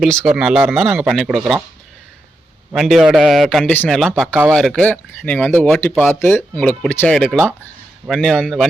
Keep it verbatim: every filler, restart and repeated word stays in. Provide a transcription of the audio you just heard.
Score நல்லா இருந்தால் நாங்கள் பண்ணி கொடுக்குறோம். வண்டியோட கண்டிஷன் எல்லாம் பக்காவாக இருக்குது. நீங்கள் வந்து ஓட்டி பார்த்து உங்களுக்கு பிடிச்சா எடுக்கலாம். வண்டி வந்து.